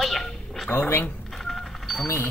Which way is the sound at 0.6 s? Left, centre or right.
Left.